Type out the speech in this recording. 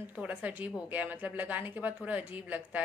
थोड़ा सा अजीब हो गया है, मतलब लगाने के बाद थोड़ा अजीब लगता है।